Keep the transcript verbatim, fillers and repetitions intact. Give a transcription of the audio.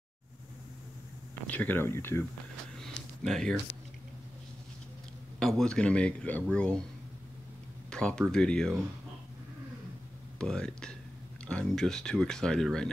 Check it out, YouTube. Matt here. I was gonna make a real proper video, but I'm just too excited right now.